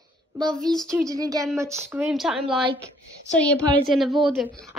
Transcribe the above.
Well, these two didn't get much screen time, like Sonia Paris and Vorden.